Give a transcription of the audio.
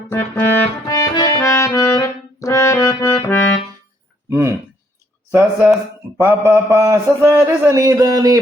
స స ప ప ప స స రి స ని ద ని.